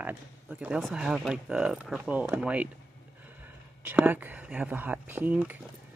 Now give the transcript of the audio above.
Look, they also have like the purple and white check. They have the hot pink.